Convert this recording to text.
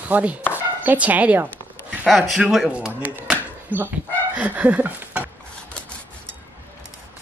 好的，该浅一点。还吃会我你。